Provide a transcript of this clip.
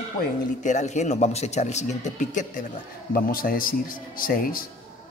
Pues en el literal G nos vamos a echar el siguiente piquete, ¿verdad? Vamos a decir 6.